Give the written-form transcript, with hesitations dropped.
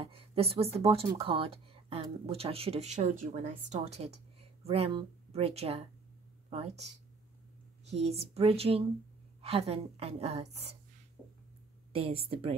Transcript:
This was the bottom card, which I should have showed you when I started. Rem Bridger, right? He is bridging heaven and earth. There's the bridge.